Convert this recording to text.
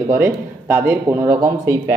করে তাদের কোনো রকম সেই।